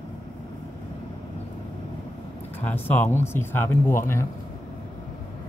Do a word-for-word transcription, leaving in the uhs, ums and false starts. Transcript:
ขาสองสีขาวเป็นบวกนะครับ